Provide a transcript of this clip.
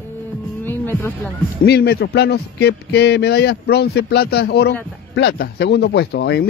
1000 metros planos. 1000 metros planos. ¿Qué medallas? ¿Bronce, plata, oro? Plata. Plata, segundo puesto. En